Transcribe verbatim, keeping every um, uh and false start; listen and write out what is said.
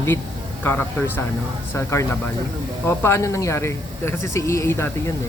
Lead character sa ano, sa Carnival. O paano nangyari? Kasi si E A dati yun eh.